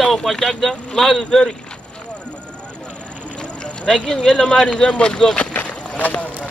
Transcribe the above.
Kwachak da ma reserve. Lakin gela ma resemble zol.